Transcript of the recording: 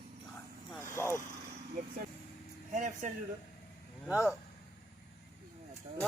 Left side, left side చూడు.